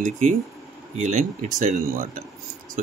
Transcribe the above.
కిందికి, ఈ లైన్ ఇటు సైడ్ అనమాట. సో.